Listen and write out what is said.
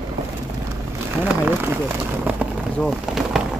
Mana hayot ketyapti. Zo'r.